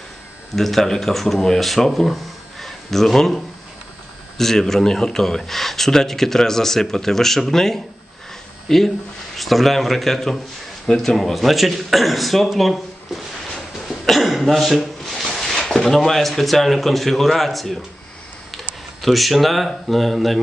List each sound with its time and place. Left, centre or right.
0.5 s speech: centre
19.0 s speech: centre